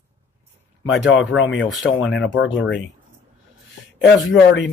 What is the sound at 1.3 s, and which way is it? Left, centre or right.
Speech, left.